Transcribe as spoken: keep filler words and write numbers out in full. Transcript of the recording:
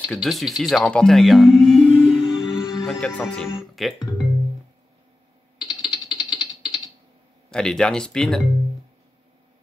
Que deux suffisent à remporter un gain. vingt-quatre centimes, ok. Allez, dernier spin.